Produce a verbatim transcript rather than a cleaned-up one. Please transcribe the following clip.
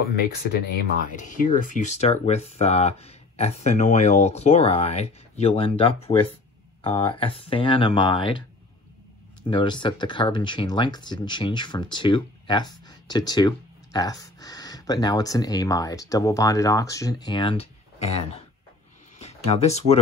What makes it an amide? Here, if you start with uh, ethanoyl chloride, you'll end up with uh, ethanamide. Notice that the carbon chain length didn't change from two F to two F, but now it's an amide, double bonded oxygen and N. Now this would